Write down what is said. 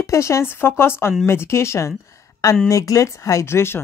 Patients focus on medication and neglect hydration.